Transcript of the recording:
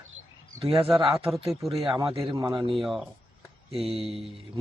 2018-তে পরে আমাদের মাননীয় এই।